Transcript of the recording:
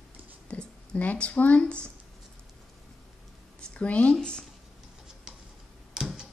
The next one's greens.